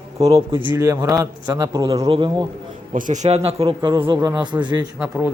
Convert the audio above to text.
Коробку Geely Emgrand, це на продаж робимо. Ось ще одна коробка розобрана у нас лежить на продаж.